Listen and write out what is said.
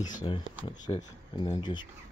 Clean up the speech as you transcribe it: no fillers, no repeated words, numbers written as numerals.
So that's it, and then just